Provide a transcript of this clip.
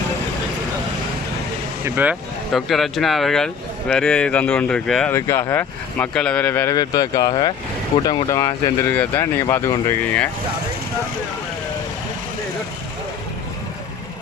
இப்போ டாக்டர் அர்ச்சுனா அவர்கள் வருகை தந்து கொண்டிருக்கிறார். அதுக்காக மக்கள் அவரை வரவேற்பதற்காக கூட்டம் கூட்டமாக சேர்ந்திருக்கிறத நீங்கள் பார்த்து கொண்டிருக்கீங்க.